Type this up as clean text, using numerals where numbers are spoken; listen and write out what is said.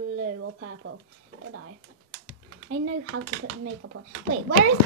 Blue or purple. I don't know. I know how to put makeup on. Wait, where is